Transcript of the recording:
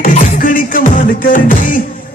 कमाल कर गई।